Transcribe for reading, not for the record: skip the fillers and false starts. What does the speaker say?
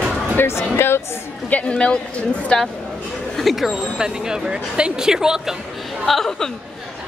There's goats getting milked and stuff. The girl is bending over. Thank you, you're welcome.